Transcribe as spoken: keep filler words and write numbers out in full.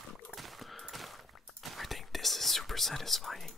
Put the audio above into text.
I think this is super satisfying.